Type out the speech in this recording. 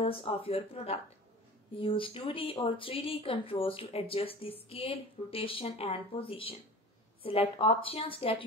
Of your product. Use 2D or 3D controls to adjust the scale, rotation and position. Select options that